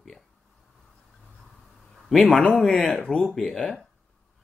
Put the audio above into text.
මේ මනෝමය රූපය.